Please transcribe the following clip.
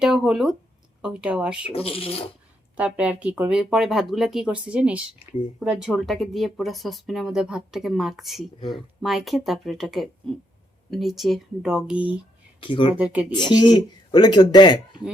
এটাও হলুদ, ওইটাও হলুদ। তারপরে আর কি করবে, পরে ভাতগুলা কি করছি জানিস? পুরো ঝোলটাকে দিয়ে পুরো সসপ্যানের মধ্যে ভাতটাকে মাখছি, মাইখে তারপরে এটাকে নিচে ডগি কি ওদেরকে দিয়ে আসছি। ওগুলো কেউ দেয়?